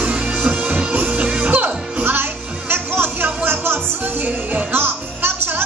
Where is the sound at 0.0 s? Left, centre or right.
Right.